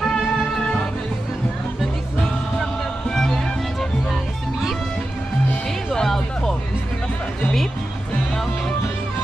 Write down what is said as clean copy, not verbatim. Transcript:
So this meat from the It's beef? Beef or pork? The beef? Okay.